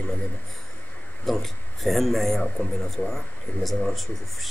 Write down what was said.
دابا. Donc فهم معايا combinatoire، حيت مازال غنشوفو في.